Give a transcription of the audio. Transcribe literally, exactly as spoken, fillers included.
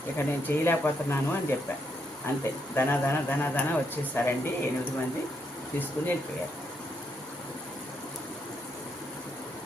ఇక నేను చేయలేకపోతున్నాను అని చెప్పాను. అంతే, ధన ధన ధన ధన వచ్చేసారండి. ఎనిమిది మంది తీసుకుని వెళ్ళిపోయారు.